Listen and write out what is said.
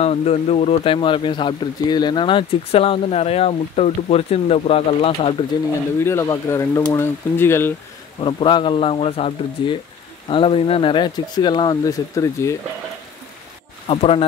வந்து வந்து ஒரு ஒரு டைம் வரப்பையும் சாப்பிட்ருச்சு. இதில் என்னென்னா சிக்ஸ் எல்லாம் வந்து நிறையா முட்டை விட்டு பொரிச்சிருந்த புறாக்கள்லாம் சாப்பிட்ருச்சு. நீங்கள் அந்த வீடியோவில் பார்க்குற 2-3 குஞ்சுகள் அப்புறம் புறாக்கள்லாம் கூட சாப்பிட்ருச்சு. அதனால் பார்த்திங்கன்னா நிறையா சிக்ஸுகள்லாம் வந்து செத்துருச்சு. அப்புறம்.